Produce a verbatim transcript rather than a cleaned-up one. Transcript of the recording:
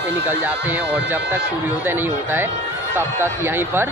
से निकल जाते हैं और जब तक सूर्योदय नहीं होता है तब तक यहीं पर।